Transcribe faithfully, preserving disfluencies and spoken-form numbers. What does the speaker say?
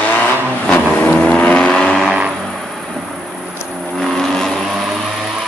(no speech)